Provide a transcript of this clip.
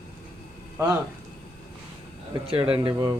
వచ్చాడండి బాబు.